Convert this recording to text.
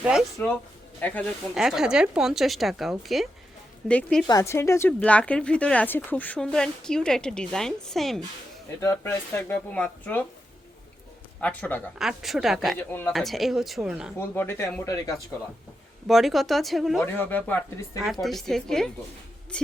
Price? মাত্র 1050 টাকা। 1050 টাকা, ওকে। দেখতেই পাচ্ছেন, এটা হচ্ছে ব্ল্যাকের ভিতরে আছে, খুব সুন্দর অ্যান্ড কিউট একটা ডিজাইন, সেম। এটা প্রাইস থাকবে আপু মাত্র 800 টাকা। 800 টাকা। এই যে ওড়না থাকবে। আচ্ছা, এই হচ্ছে ওড়না। ফুল বডিতে এমব্রয়ডারি কাজ করা। বডি কত আছে এগুলো? বডি হবে আপু 38 থেকে 46 38 থেকে পর্যন্ত।